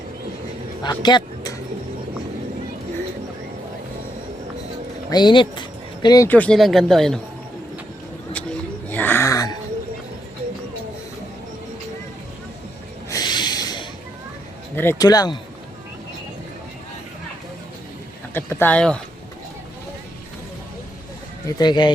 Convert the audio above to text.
Akyat. Mainit. Pero yung church nila ang ganda, ayun, oh. Yan. Diretso lang. Akit pa tayo. Ito kay.